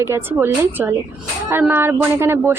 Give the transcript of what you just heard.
গেছে বললেই চলে। আর মা আর বোন এখানে বসে।